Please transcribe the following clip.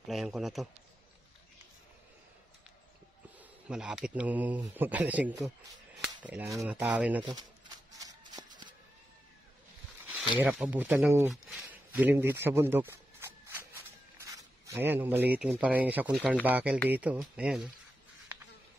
Applyan ko na to. Malapit ng mag-alas 5. Kailangan hatawin na to. Mahirap abutan ng dilim dito sa bundok. Ayan, oh, maliit lang pa rin isa kong turnbuckle dito. Oh. Ayan. Oh.